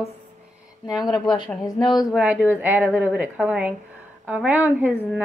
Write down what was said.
Now I'm going to blush on his nose. What I do is add a little bit of coloring around his